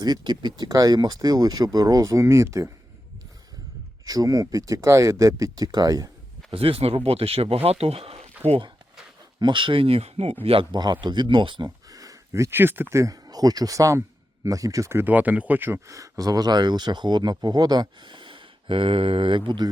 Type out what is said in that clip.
Звідки підтікає мастило, щоб розуміти, чому підтікає, де підтікає. Звісно, роботи ще багато по машині. Ну, як багато, відносно. Відчистити хочу сам, на хімчистку віддавати не хочу, заважає лише холодна погода. Як буду